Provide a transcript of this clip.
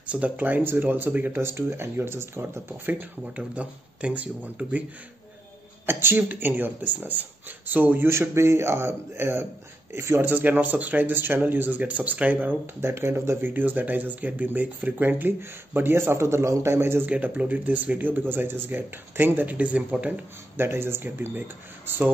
So the clients will also be get trust to you, and you just got the profit, whatever the things you want to be achieved in your business. So you should be, if you are just get not subscribe this channel, you just get subscribe out that kind of the videos that I just get be make frequently. But yes, after the long time I just get uploaded this video because I just get think that it is important that I just get be make. So.